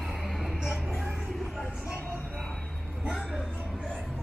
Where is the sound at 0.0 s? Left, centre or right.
Centre.